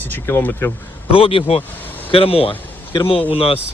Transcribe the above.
Тисячі кілометрів пробігу. Кермо. Кермо у нас.